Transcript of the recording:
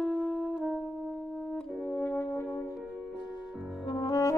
(no speech)